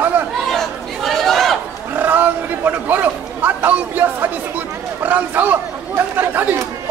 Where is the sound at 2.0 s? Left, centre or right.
Right.